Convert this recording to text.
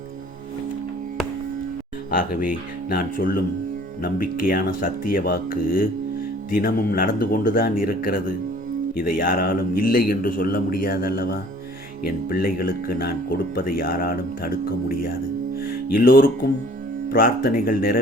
ஆகவே நான் சொல்லும் நம்பிக்கையான சத்திய வாக்கு தினமும் நடந்து கொண்டுதான் இருக்கிறது. இதை யாராலும் இல்லை என்று சொல்ல முடியாதல்லவா? என் பிள்ளைகளுக்கு நான் கொடுப்பதை யாராலும் தடுக்க முடியாது. எல்லோருக்கும் பிரார்த்தனைகள்.